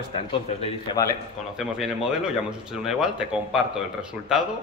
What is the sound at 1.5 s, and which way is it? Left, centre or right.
A man's voice, centre.